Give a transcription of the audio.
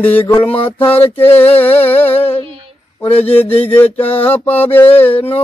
গোল মাথার কে ওরে যেদিকে চা পাবে।